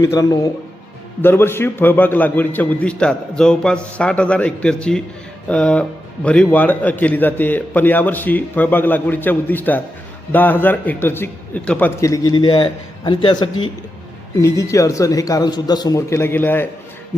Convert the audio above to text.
मित्रांनो, दरवर्षी फळबाग लागवडीच्या उद्दिष्टात जवळपास 60,000 हेक्टरची भरीव वाढ केली जाते, पण यावर्षी फळबाग लागवडीच्या उद्दिष्टात 10,000 हेक्टरची कपात केली गेलेली आहे आणि त्यासाठी निधीची अडचण हे कारणसुद्धा समोर केलं गेलं आहे.